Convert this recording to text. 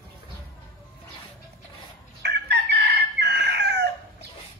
(no speech)